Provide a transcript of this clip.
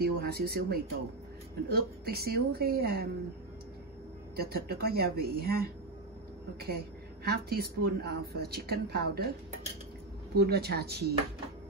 Tiêu hạ xíu xíu味道，mình ướp tí xíu cái cho thịt nó có gia vị ha. Ok, half teaspoon of chicken powder, 半個茶匙。